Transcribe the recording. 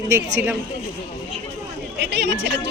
দেখছিলাম।